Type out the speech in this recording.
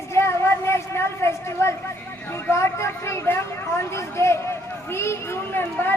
Day, our national festival. We got the freedom on this day. We remember.